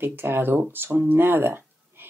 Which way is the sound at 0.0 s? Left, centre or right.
Right.